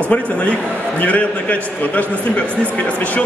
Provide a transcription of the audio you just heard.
Посмотрите на их невероятное качество. Даже на снимках с низкой освещенностью.